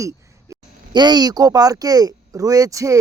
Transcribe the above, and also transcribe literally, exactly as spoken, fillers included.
এই ইকো পার্কে রয়েছে।